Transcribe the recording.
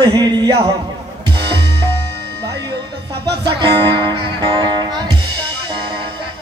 हेड़िया हो भाई, वो तो सब सके।